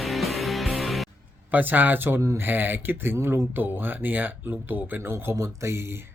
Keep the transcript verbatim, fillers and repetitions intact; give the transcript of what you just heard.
ประชาชนแห่คิดถึงลุงตู่ฮะเนี่ยลุงตู่เป็นองคมนตรี